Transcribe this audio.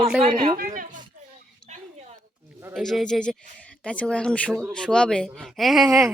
এই যে এই যে এই যে গাছে এখন শোয়াবে। হ্যাঁ হ্যাঁ হ্যাঁ।